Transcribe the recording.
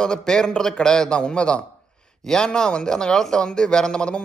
வந்து பேருன்றது கிடையாது தான், உண்மைதான். ஏன்னா வந்து அந்த காலத்தில் வந்து வேற எந்த மதமும்.